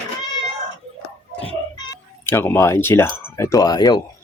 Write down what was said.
Yan, kumain sila. Ito ayaw.